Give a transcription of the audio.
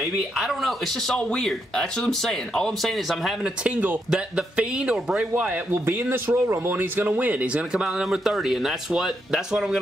Maybe, I don't know. It's just all weird. That's what I'm saying. All I'm saying is I'm having a tingle that The Fiend or Bray Wyatt will be in this Royal Rumble and he's going to win. He's going to come out at number 30, and that's what I'm going